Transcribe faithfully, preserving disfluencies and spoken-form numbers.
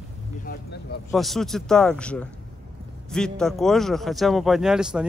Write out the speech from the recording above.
По сути, так же. Вид такой же, хотя мы поднялись на